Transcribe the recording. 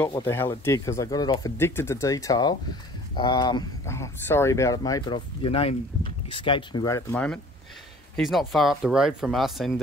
What the hell it did, because I got it off Addicted to Detail. Oh, sorry about it, mate, but your name escapes me right at the moment. He's not far up the road from us, and